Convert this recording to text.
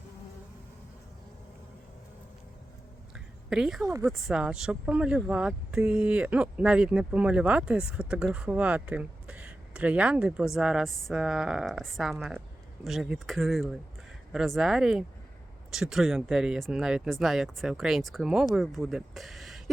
Приїхала в ботсад, щоб помалювати, ну, навіть не помалювати, а сфотографувати троянди, бо зараз саме вже відкрили розарії чи трояндарії, я навіть не знаю, як це українською мовою буде.